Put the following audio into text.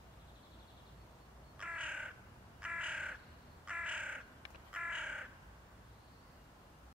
(no speech)